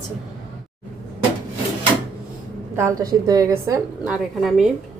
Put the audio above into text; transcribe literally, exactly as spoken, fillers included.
ডালটা সিদ্ধ হয়ে গেছে। আর এখানে আমি